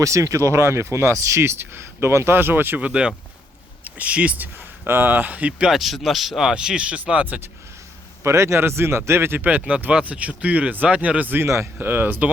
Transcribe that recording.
По 7 кілограмів у нас 6 довантажувачів іде. 6 і 5 на 6,16 передня резина, 9,5 на 24 задня резина з.